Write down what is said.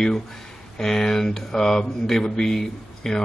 And they would be,